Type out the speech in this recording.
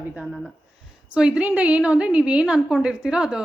ವಿಧಾನನ. So ಇದರಿಂದ ಏನು ಅಂದರೆ, ನೀವೇನು ಅಂದ್ಕೊಂಡಿರ್ತೀರೋ ಅದು.